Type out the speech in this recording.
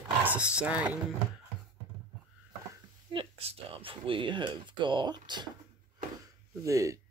It's the same. Next up, we have got the